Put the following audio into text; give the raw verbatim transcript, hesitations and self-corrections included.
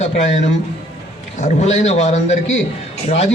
ప్రయాణం అర్హులైన వారందరికీ రాజీ.